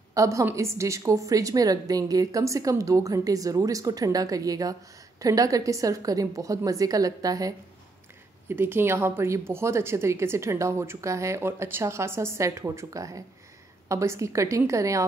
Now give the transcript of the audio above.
अब हम इस डिश को फ्रिज में रख देंगे। कम से कम 2 घंटे ज़रूर इसको ठंडा करिएगा। ठंडा करके सर्व करें, बहुत मज़े का लगता है। ये देखें यहाँ पर ये बहुत अच्छे तरीके से ठंडा हो चुका है और अच्छा खासा सेट हो चुका है। अब इसकी कटिंग करें आप।